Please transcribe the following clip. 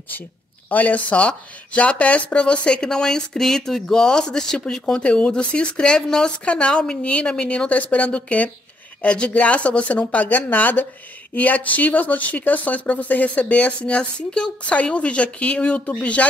Olha só, já peço para você que não é inscrito e gosta desse tipo de conteúdo, se inscreve no nosso canal, menina, menino, tá esperando o quê? É de graça, você não paga nada. E ativa as notificações para você receber, assim que eu sair um vídeo aqui, o YouTube já